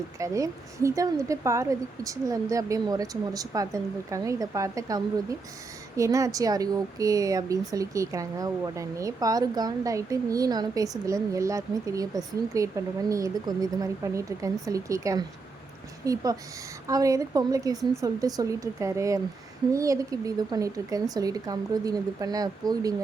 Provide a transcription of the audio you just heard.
இருக்காரு. இதை வந்துட்டு பார்வதி கிச்சன்லேருந்து அப்படியே முறைச்சி முறைச்சி பார்த்துருந்துருக்காங்க. இதை பார்த்த கம்ருதீன் என்னாச்சு, are you okay அப்படின்னு சொல்லி கேட்குறாங்க. உடனே பாரு காண்டாயிட்டு, நீ நானும் பேசுறதுலன்னு எல்லாருக்குமே தெரியும், இப்போ சீன் க்ரியேட் பண்ணுற மாதிரி நீ எதுக்கு வந்து இது மாதிரி பண்ணிகிட்ருக்கேன்னு சொல்லி கேட்க, இப்போ அவர் எதுக்கு பொம்பளை கேஸ்ன்னு சொல்லிட்டு சொல்லிகிட்ருக்காரு, நீ எதுக்கு இப்படி இது பண்ணிகிட்ருக்கேன்னு சொல்லிட்டு கம்ருதீன் இது பண்ண போயிடுங்க.